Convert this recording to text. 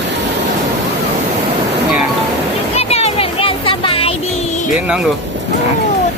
เนี่ย ก็เดินเหมือนกันสบายดี เลี้ยงน้องดู พูด